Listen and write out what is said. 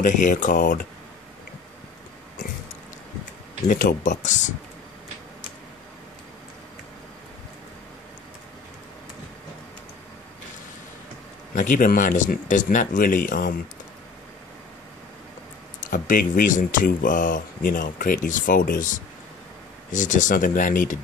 Here called Littlebooks. Now keep in mind, there's not really a big reason to you know, create these folders. This is just something that I need to